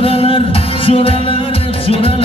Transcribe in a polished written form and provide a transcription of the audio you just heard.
Jo'ralar, jo'ralar, jo'ralar.